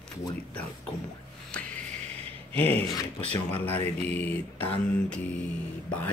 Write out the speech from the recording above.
fuori dal comune. E possiamo parlare di tanti.